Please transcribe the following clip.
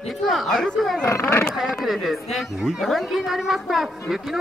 実は歩くのもかなり速くてですね、本気になりますと雪の